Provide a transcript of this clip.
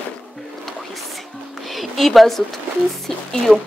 Utwise, ibaze utwise iyo.